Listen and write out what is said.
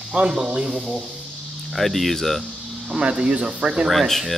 Unbelievable. I had to use a I'm going to have to use a freaking wrench.